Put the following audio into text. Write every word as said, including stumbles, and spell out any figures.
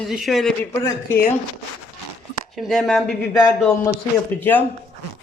Sizi şöyle bir bırakayım. Şimdi hemen bir biber dolması yapacağım.